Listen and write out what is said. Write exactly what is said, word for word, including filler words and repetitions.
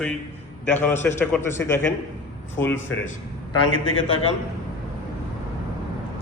দেখানোর চেষ্টা করতেছি। দেখেন, ফুল ফ্রেশ। টাঙ্গির দিকে তাকান।